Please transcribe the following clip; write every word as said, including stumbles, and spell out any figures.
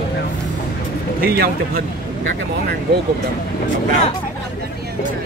Thi nhau chụp hình các cái món ăn vô cùng độc, độc đáo.